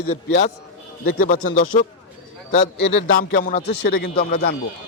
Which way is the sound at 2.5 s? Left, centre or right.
Left.